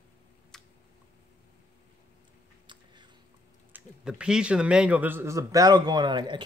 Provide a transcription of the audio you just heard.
The peach and the mango, there's a battle going on. I